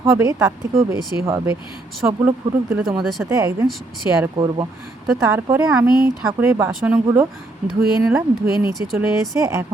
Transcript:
হবে, তার থেকেও বেশি হবে। সবগুলো ফুটুক, দিলে তোমাদের সাথে একদিন শেয়ার করব। তো তারপরে আমি ঠাকুরের বাসনগুলো ধুয়ে নিলাম, ধুয়ে নিচে চলে এসে এখন।